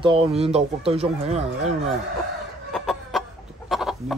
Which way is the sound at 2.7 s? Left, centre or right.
Centre.